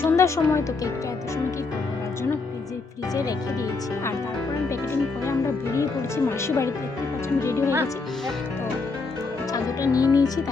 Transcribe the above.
সন্ধ্যার সময় তো কেকটা এত সময় কী করবো, তার জন্য ফ্রিজে রেখে দিয়েছি। আর তারপর আমি প্যাকেটিং করে আমরা বেরিয়ে পড়েছি মাসি বাড়িতে। দেখতে পাচ্ছি আমি রেডি হয়ে গেছি, তো চাদরটা নিয়ে নিয়েছি।